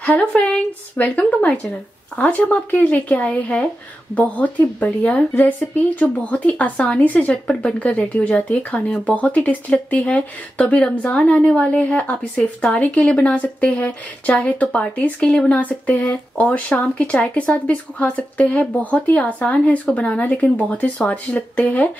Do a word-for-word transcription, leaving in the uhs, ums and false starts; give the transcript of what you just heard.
Hello friends, welcome to my channel. आज हम आपके लिए लेके आए हैं बहुत ही बढ़िया रेसिपी जो बहुत ही आसानी से झटपट बनकर रेडी हो जाती है, खाने में बहुत ही टेस्टी लगती है। तो अभी रमज़ान आने वाले हैं, आप इसे इफ्तारी के लिए बना सकते हैं, चाहे तो पार्टीज के लिए बना सकते हैं और शाम की चाय के साथ भी इसको खा सकते हैं। बहुत ही आसान है इसको बनाना, लेकिन बहुत ही स्वादिष्ट लगते हैं।